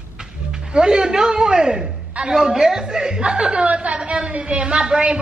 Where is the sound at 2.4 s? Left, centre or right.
Centre.